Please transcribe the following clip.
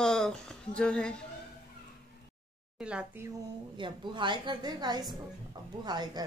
जो है मिलाती हूँ। ये अब्बू हाय कर दे गाइस को, अब्बू हाय कर।